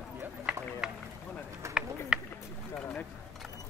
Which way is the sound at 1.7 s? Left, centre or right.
Centre.